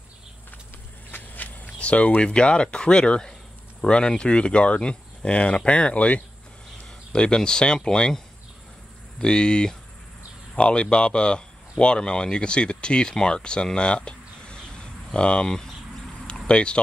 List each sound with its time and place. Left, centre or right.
1.1 s cricket: left
1.8 s speech: left
9.2 s speech: left
13.7 s a sound: left
15.1 s speech: left
16.3 s a sound: left